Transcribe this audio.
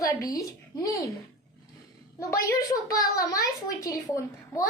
Забить мим. Но боюсь, что поломаю свой телефон. Бо